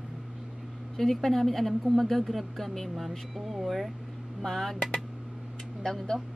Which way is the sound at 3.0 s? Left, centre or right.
Centre.